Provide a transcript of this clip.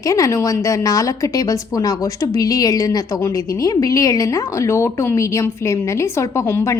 ನಾನು ಒಂದು 4 table spoon ಆಗುವಷ್ಟು ಬಿಳಿ ಎಳ್ಳನ್ನು ತೊಗೊಂಡಿದ್ದೀನಿ. ಬಿಳಿ ಎಳ್ಳನ್ನು low to medium ಫ್ಲೇಮ್ನಲ್ಲಿ ಸ್ವಲ್ಪ ಹೊಂಬಣ್ಣ.